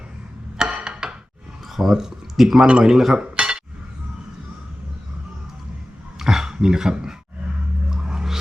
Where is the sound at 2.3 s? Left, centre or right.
Centre.